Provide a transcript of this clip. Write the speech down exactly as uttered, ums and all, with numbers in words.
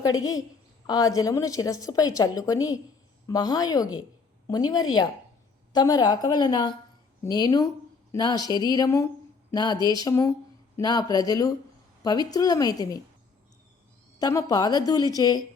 కడిగి ఆ జలమును శిరస్సుపై చల్లుకొని, మహాయోగి మునివర్య, తమ రాక వలన నేను, నా శరీరము, నా దేశము, నా ప్రజలు పవిత్రులమైతిమి. తమ పాదధూళిచే.